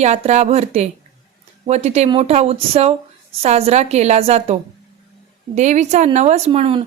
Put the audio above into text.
यात्रा भरते व तिथे मोठा उत्सव साजरा केला जातो. देवीचा नवस म्हणून.